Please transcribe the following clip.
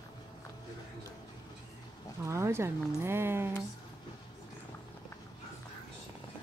아우, 잘 먹네.